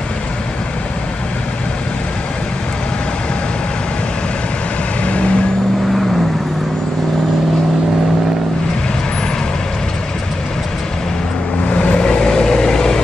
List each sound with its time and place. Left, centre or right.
5.0 s vehicle: left
11.7 s vehicle: left